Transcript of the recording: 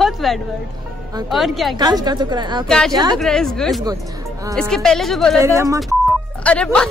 बहुत bad word. और क्या? कांच का टुकड़ा। कांच का टुकड़ा is good. Is good. इसके पहले जो बोला था, अरे।